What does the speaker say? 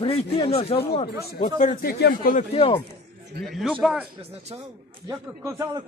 Прийти на завод, от перед таким колективом, люба, як казали.